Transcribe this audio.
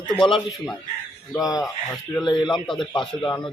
তো বলার কিছু নাই, আমরা হসপিটালে এলাম তাদের পাশে দাঁড়ানোর।